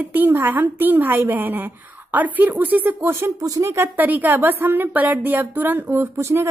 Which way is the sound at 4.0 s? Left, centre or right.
Right.